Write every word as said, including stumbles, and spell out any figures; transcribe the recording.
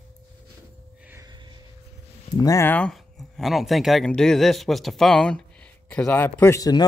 Now, I don't think I can do this with the phone 'cause I pushed the